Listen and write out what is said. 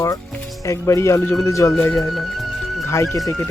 একবারই আলু জমিতে জল দেওয়া যায় না, ঘাই কেটে কেটে।